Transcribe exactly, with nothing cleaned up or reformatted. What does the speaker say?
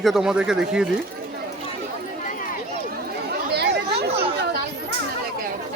তোমাদেরকে দেখিয়ে দিই।